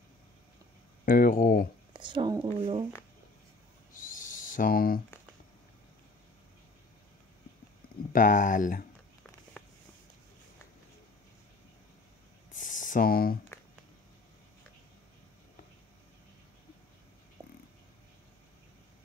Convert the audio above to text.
Euros. 100 euros. 100 balles. 100.